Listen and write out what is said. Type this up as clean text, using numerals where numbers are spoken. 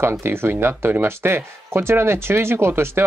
患っていう風になっておりまして、こちらね、注意事項としては、